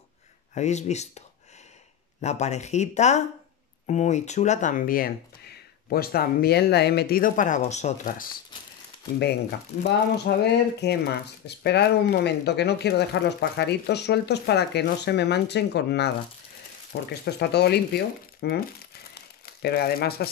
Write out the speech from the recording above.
¿Habéis visto? La parejita, muy chula también. Pues también la he metido para vosotras. Venga, vamos a ver qué más. Esperar un momento, que no quiero dejar los pajaritos sueltos para que no se me manchen con nada. Porque esto está todo limpio. Pero además